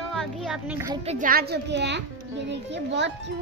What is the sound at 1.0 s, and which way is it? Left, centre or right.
A child's voice, right.